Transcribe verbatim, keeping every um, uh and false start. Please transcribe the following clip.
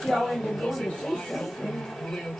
Y'all into going to see something.